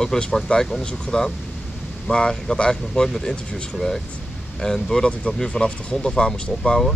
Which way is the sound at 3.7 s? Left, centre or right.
Centre.